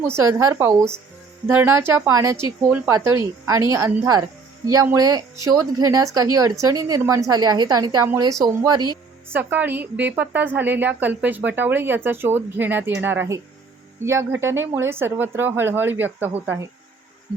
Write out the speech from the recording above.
मुसळधार पाऊस, धरणाच्या पाण्याची खोल पातळी आणि अंधार यामुळे शोध घेण्यास काही अडचणी निर्माण झाल्या आहेत आणि त्यामुळे सोमवारी सकाळी बेपत्ता झालेल्या कल्पेश बटावळे याचा शोध घेण्यात येणार आहे. या घटनेमुळे सर्वत्र हळहळ व्यक्त होत आहे.